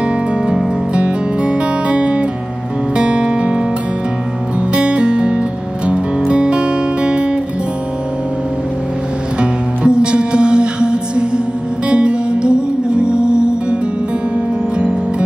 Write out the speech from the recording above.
望着大廈照亮到我。